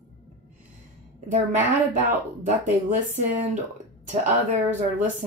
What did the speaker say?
They're mad about that they listened to others or listened.